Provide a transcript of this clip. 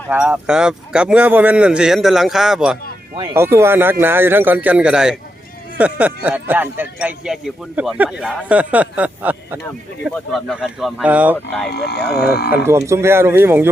ครับ ครับ กลับเมือบ่แม่นนั่นสิเห็นแต่หลังคาบ่ โอ้ย เขาคือว่าหนักหนาอยู่ทั้งขอนแก่นก็ได้ ย่านแต่ไก่เคียขี้ฝุ่นท่วมมันล่ะ น้ำคือสิบ่ท่วมดอก คันท่วมให้ ครับ ตายเบิดแล้ว เออ คันท่วมชุมแพบ่มีหม่องอยู